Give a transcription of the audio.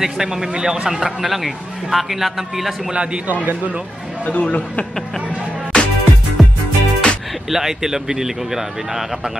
Next time mamimili ako sa truck na lang eh. Akin lahat ng pila simula dito hanggang doon, no? Sa dulo. Ilang item lang binili ko, grabe. Nakakatanga.